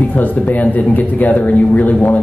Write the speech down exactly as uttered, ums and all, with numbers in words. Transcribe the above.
Because the band didn't get together and you really wanted